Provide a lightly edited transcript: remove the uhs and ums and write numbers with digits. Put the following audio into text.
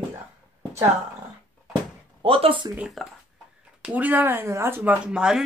자, 어떻습니까? 우리나라에는 아주 아주 많은.